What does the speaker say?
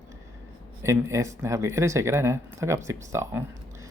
ns นะครับ หรือ s เฉยๆก็ได้นะ เท่ากับ 12